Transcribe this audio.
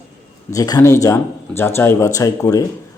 যেখানেই যান যাচাই বাছাই করে।